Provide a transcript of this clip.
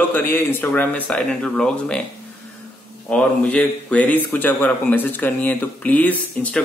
करिए इंस्टाग्राम में Sai dental vlogs में। और मुझे क्वेरीज कुछ अगर आपको मैसेज करनी है तो प्लीज इंस्टाग्राम।